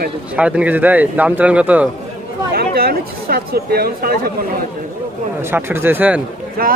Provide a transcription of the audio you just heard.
3.5 KG দেয়। দাম চালেন কত? 67 চাইছেন।